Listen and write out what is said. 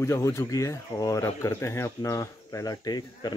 पूजा हो चुकी है और अब करते हैं अपना पहला टेक।